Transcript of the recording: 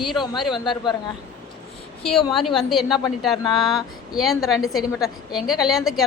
Hero மாதிரி வந்தார் பாருங்க. ஹீரோ மாதிரி வந்து என்ன பண்ணிட்டாருன்னா, ஏன் இந்த ரெண்டு செடி மட்டும் எங்கள் கல்யாணத்துக்கு?